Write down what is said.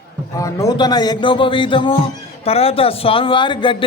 ఆ నూతన యజ్ఞోపవీతము, తర్వాత స్వామివారి గడ్డి.